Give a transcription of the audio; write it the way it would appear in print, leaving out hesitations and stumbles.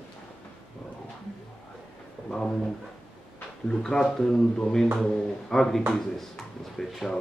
Am lucrat în domeniul agribusiness, în special.